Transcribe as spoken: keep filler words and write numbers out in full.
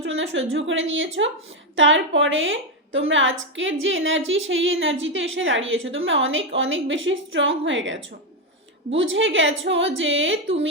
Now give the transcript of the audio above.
যন্ত্রণা সহ্য করে নিয়েছো। তারপরে তোমরা আজকের যে এনার্জি, সেই এনার্জিতে এসে দাঁড়িয়েছো। তোমরা অনেক অনেক বেশি স্ট্রং হয়ে গেছো, বুঝে গেছো যে তুমি।